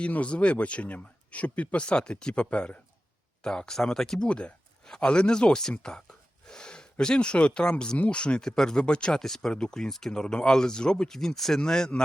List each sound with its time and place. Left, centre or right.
0.0 s speech: centre